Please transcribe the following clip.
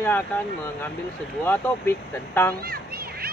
Akan mengambil sebuah topik tentang